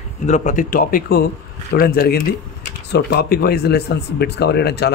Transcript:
ఇందులో ప్రతి టాపిక్ ఇవ్వడం జరిగింది. So topic wise lessons bits cover చేయడం చాలా.